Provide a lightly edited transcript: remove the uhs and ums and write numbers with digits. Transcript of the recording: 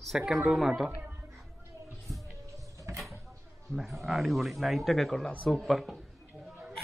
Second room ആട്ടോ. അടിപൊളി ലൈറ്റൊക്കെ കൊള്ളാം, സൂപ്പർ.